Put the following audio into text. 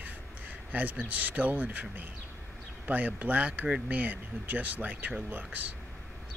Has been stolen from me by a black-haired man who just liked her looks.